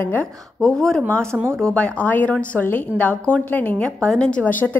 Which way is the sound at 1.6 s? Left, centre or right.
Centre.